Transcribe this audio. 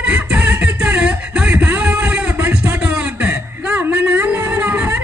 ఇచ్చాడంటే ఇచ్చాడు, దానికి తాళం ఇవ్వాలి కదా బండి స్టార్ట్ అవ్వాలంటే. మా నాన్న ఏమైనా అన్నారా?